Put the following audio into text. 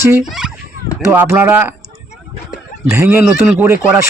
তো আপনারা ভেঙে নতুন করে করা।